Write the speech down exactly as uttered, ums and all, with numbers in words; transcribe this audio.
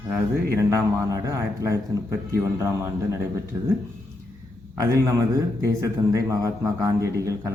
அதாவது இரண்டாம் மாநாடு ஆயிரத்தி தொள்ளாயிரத்தி முப்பத்தி ஒன்றாம் ஆண்டு நடைபெற்றது. அதில் நமது தேசத்தந்தை மகாத்மா காந்தியடிகள்.